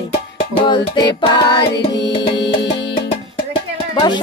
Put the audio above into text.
বলতে পারিনি।